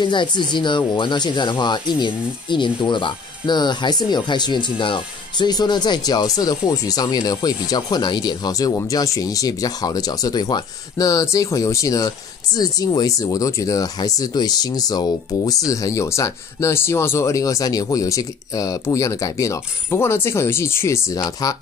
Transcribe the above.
现在至今呢，我玩到现在的话，一年多了吧，那还是没有开心愿清单哦。所以说呢，在角色的获取上面呢，会比较困难一点哈，所以我们就要选一些比较好的角色兑换。那这一款游戏呢，至今为止我都觉得还是对新手不是很友善。那希望说2023年会有一些不一样的改变哦。不过呢，这款游戏确实啊，它。